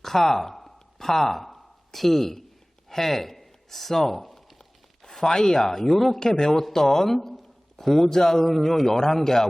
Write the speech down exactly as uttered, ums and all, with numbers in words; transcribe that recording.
카, 파, 티, 해, 서, 파이아 요렇게 배웠던 고자음 요 열한 개하고.